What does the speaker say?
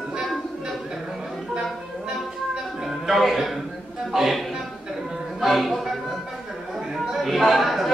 Don't.